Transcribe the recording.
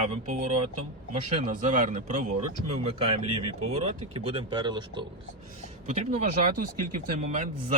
Правим поворотом. Машина заверне праворуч, ми вмикаємо лівий поворотик і будемо перелаштовуватися. Потрібно вважати, оскільки в цей момент.